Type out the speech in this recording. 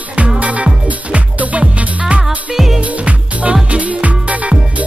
The way I feel for you.